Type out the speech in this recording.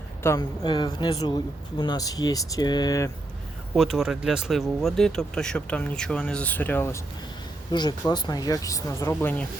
Там внизу у нас є отвори для сливу води, тобто щоб там нічого не засорялось. Дуже класно і якісно зроблені.